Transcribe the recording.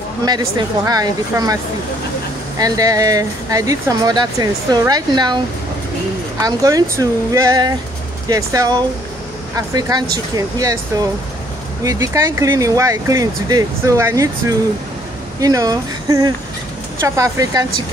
Medicine for her in the pharmacy, and I did some other things. So right now I'm going to where they sell African chicken here. So with the kind cleaning why I clean today, so I need to, chop African chicken.